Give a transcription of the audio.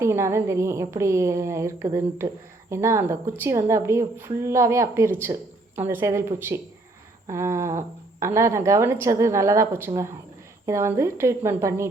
பார்த்தீங்கன்னா தான் தெரியும் எப்படி இருக்குதுன்ட்டு. ஏன்னா அந்த குச்சி வந்து அப்படியே ஃபுல்லாகவே அப்பிருச்சு அந்த செதில் பூச்சி. ஆனால் நான் கவனித்தது நல்லதாக போச்சுங்க. இதை வந்து ட்ரீட்மெண்ட் பண்ணி.